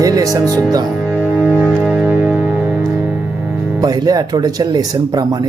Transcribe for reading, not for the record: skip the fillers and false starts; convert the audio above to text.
हे लेसनसुद्धा पहिल्या आठवड्याच्या लेसनप्रमाणे.